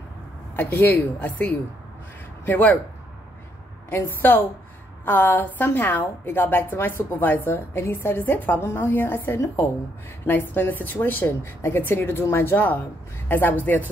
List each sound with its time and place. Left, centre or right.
0.6 s a woman's voice: left
3.9 s a woman's voice: left